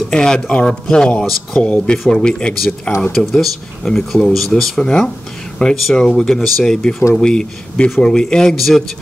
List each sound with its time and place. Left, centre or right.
0.1 s speech: centre
3.1 s speech: centre
8.5 s speech: centre